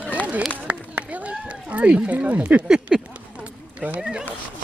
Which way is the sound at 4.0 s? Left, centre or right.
Centre.